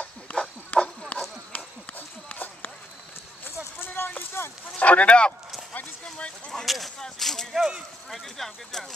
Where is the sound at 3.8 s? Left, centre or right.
Left.